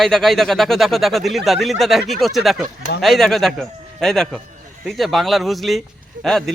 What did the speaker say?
এই দেখো, এই দেখো, দেখো দেখো দেখো, দিলীপ দা, দিলীপ দা দেখো কি করছে, দেখো, এই দেখো দেখো, এই দেখো, ঠিক আছে, বাংলার ভুজলি। হ্যাঁ।